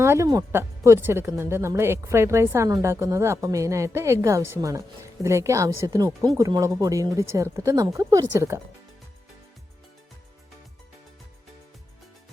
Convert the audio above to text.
4 മുട്ട പൊരിച്ചെടുക്കുന്നുണ്ട്. നമ്മൾ egg fried rice ആണ് ഉണ്ടാക്കുന്നത്. അപ്പോൾ മെയിനായിട്ട് എഗ്ഗ് ആവശ്യമാണ്. ഇതിലേക്ക് ആവശ്യത്തിന് ഉപ്പും കുരുമുളക് പൊടിയും കൂടി ചേർത്തിട്ട് നമുക്ക് പൊരിച്ചെടുക്കാം.